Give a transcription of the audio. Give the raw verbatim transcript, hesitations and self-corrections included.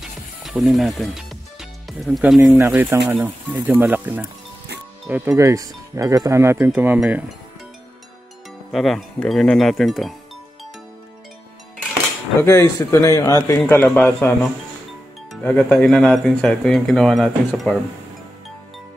Kunin natin. Meron kaming nakitang ano, medyo malaki na. So ito guys, gagataan natin ito mamaya. Tara, gawin na natin to. So guys, ito na yung ating kalabasa, no? Gagatain na natin siya. Ito yung kinuha natin sa farm.